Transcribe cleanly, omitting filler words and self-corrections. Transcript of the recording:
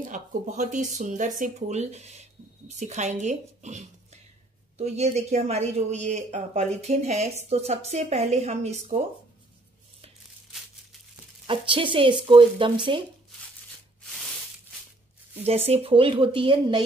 आपको बहुत ही सुंदर से फूल सिखाएंगे। तो ये देखिए हमारी जो ये पॉलीथीन है, तो सबसे पहले हम इसको अच्छे से इसको एकदम से जैसे फोल्ड होती है नई।